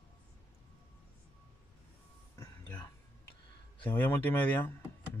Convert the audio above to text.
Ya. Si me voy a multimedia,